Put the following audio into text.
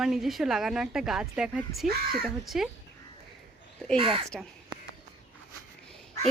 আমার নিজস্ব লাগানো একটা গাছ দেখাচ্ছি, সেটা হচ্ছে তো এই গাছটা।